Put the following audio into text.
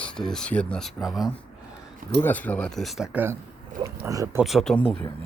To jest jedna sprawa. Druga sprawa to jest taka, że po co to mówię.